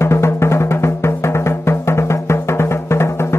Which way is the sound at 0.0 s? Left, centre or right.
Left.